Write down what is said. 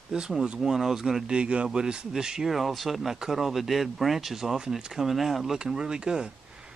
This one was one I was going to dig up, but it's this year all of a sudden I cut all the dead branches off and it's coming out looking really good.